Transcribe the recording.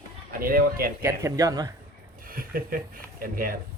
อันนี้เรียกว่าแกน แกรนด์แคนยอนวะ แกนแพน